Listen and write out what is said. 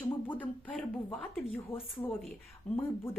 Ми будемо перебувати в Його слові. Ми будемо.